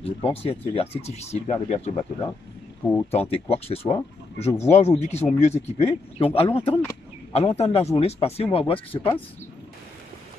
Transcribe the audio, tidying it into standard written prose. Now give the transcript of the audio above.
Je pense que c'est assez difficile d'arriver à ce bateau-là pour tenter quoi que ce soit. Je vois aujourd'hui qu'ils sont mieux équipés. Donc allons attendre. Allons attendre la journée se passer, on va voir ce qui se passe.